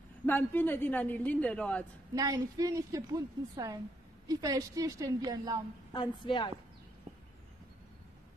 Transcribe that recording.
Man bindet ihn an die Linde dort. Nein, ich will nicht gebunden sein. Ich werde stillstehen wie ein Lamm. Ans Werk.